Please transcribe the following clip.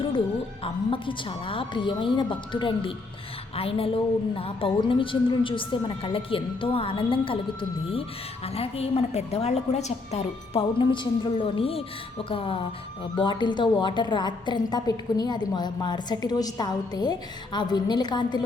చంద్రుడు అమ్మకి చాలా ప్రియమైన భక్తుడండి. ఆయనలో ఉన్న పౌర్ణమి చంద్రుని చూస్తే మన కళ్ళకి ఎంతో ఆనందం కలుగుతుంది. అలాగే మన పెద్దవాళ్ళు కూడా చెప్తారు, పౌర్ణమి చంద్రుల్లోని ఒక బాటిల్తో వాటర్ రాత్రంతా పెట్టుకుని అది మరుసటి రోజు తాగితే ఆ వెన్నెల కాంతిలో.